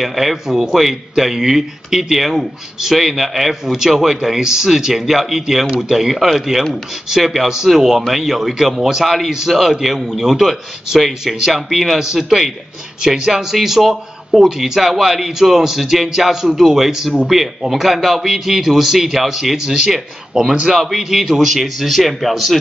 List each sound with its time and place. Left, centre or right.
0.0 s a man's voice: centre